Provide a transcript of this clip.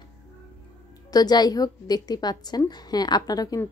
তো যাই হোক, দেখতেই পাচ্ছেন, হ্যাঁ আপনারাও কিন্তু।